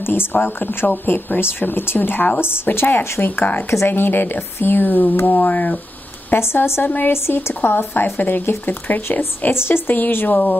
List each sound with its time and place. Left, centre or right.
0.0 s speech: left
6.3 s a woman's voice: left
9.5 s speech: left